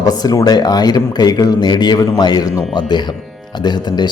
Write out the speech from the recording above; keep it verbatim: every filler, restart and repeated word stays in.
തപസ്സിലൂടെ ആയിരം കൈകൾ നേടിയവനുമായിരുന്നു അദ്ദേഹം. അദ്ദേഹത്തിന്റെ.